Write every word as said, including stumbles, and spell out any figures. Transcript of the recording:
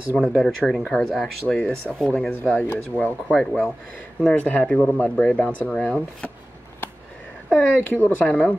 This is one of the better trading cards, actually. It's holding its value as well, quite well. And there's the happy little Mudbray bouncing around. Hey, cute little Cynamo.